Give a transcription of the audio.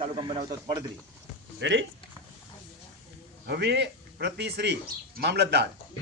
તાલુકામાં બનાવતા પડધરી. રેડી? હવે પ્રતિશ્રી મામલતદાર.